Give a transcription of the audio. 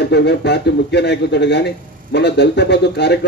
కానీ పార్టీ ముఖ్య నాయకులతో కానీ మొన్న దళిత బంధు కార్యక్రమం.